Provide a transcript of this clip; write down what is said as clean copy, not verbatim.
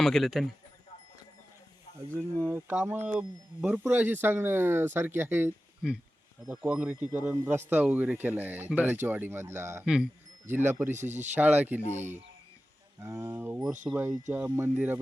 कामं केले त्यांनी? अजून कामं भरपूर अशी सांगण्यासारखी आहेत. आता काँक्रिटीकरण रस्ता वगैरे केला आहे तळेचीवाडीमधला, जिल्हा परिषदेची शाळा केली, वरसुबाईच्या मंदिरा.